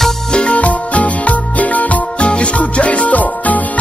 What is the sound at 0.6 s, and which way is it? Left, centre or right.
Music, left.